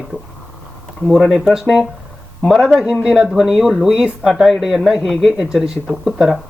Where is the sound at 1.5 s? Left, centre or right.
Centre.